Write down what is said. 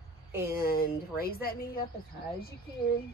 And raise that knee up as high as you can.